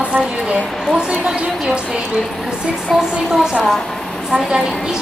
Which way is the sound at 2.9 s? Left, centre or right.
Centre.